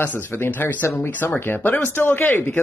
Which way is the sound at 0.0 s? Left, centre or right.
Left.